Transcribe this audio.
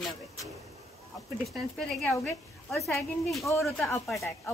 आपको डिस्टेंस पे लेके आओगे। और सेकंड थिंग और होता है अप अटैक।